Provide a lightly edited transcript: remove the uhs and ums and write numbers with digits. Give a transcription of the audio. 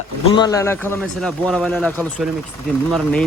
Bunlarla alakalı mesela bu arabayla alakalı söylemek istediğim bunların neyi